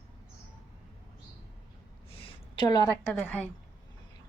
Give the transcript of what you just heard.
চলো আর একটা দেখাই।